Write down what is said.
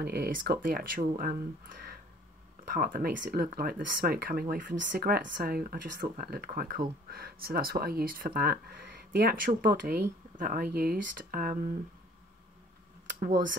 It's got the actual part that makes it look like the smoke coming away from the cigarette, so I just thought that looked quite cool. So that's what I used for that. The actual body that I used was